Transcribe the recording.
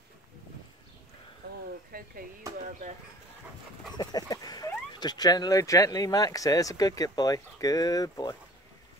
Oh, Coco, you are the... Just gently, gently, Max. There's a good boy. Good boy.